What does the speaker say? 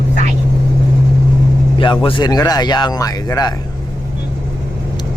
ใส่ ยางเปอร์เซ็นต์ก็ได้ ยางใหม่ก็ได้